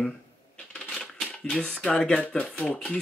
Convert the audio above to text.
You just gotta get the full key.